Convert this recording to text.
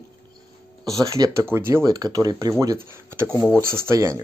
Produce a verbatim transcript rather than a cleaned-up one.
Захлеб такой делает, который приводит к такому вот состоянию.